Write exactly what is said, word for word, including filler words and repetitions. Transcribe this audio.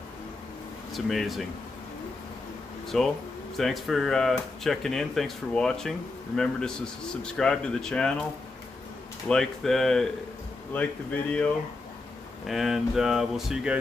It's amazing. So thanks for uh, checking in. Thanks for watching. Remember to su- subscribe to the channel, like the like the video, and uh, we'll see you guys.